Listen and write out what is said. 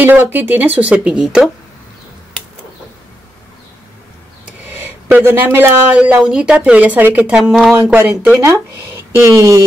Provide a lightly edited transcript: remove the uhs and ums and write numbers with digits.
Y luego aquí tiene su cepillito. Perdonadme la uñita, pero ya sabéis que estamos en cuarentena y